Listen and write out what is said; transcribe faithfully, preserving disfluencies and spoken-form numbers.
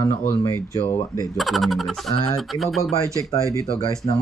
Sana all may jowa. Hindi, joke lang yun guys. At uh, magbag check tayo dito guys ng